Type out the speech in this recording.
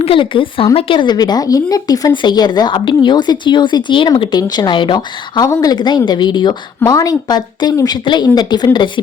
பெண்களுக்கு சமைக்கிறதை விட என்ன டிஃபன் செய்யறது அப்படின்னு யோசிச்சு யோசிச்சியே நமக்கு டென்ஷன் ஆகிடும். அவங்களுக்கு தான் இந்த வீடியோ. மார்னிங் 10 நிமிஷத்தில் இந்த டிஃபன் ரெசிபி.